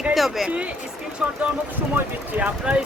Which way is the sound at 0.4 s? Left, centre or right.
Right.